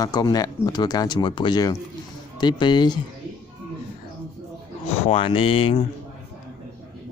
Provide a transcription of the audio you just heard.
គមន៍អ្នកមកធ្វើការជាមួយពួកយើង។ ទី2 欢迎。